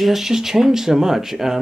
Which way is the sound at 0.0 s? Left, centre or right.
Centre.